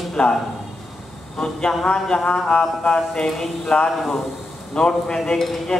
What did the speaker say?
Clause है। तो जहाँ जहाँ आपका सेमी क्लॉज हो, नोट में देख लीजिए।